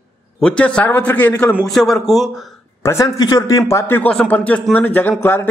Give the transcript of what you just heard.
వచ్చే సార్వత్రిక ఎన్నికలు ముగిసే వరకు ప్రశాంత్ కిషోర్ టీం పార్టీ కోసం పనిచేస్తుందని జగన్ క్లారిటీ.